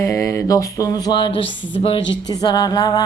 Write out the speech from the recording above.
Dostluğunuz vardır. Sizi böyle ciddi zararlar